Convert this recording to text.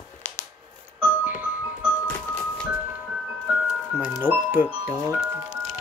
My notebook, dog.